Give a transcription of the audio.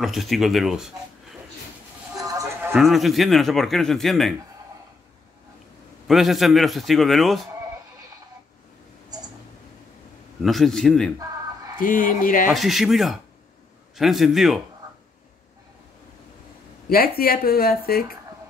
Los testigos de luz. No, no se encienden, no sé por qué no se encienden. ¿Puedes encender los testigos de luz? No se encienden. Sí, mira. Ah, sí, sí, mira. Se han encendido. Gracias por hacer.